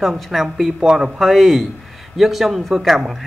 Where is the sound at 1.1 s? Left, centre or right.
Centre.